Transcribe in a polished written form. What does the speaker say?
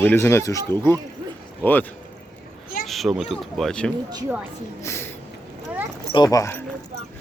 Вилізе на цю штуку. От. Що ми тут бачимо? Нічого собі. Опа!